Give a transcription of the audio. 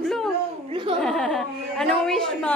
Blow. Anong wish mo?